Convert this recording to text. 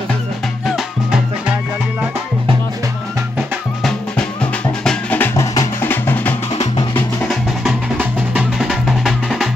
अच्छा, क्या जल्दी लाग।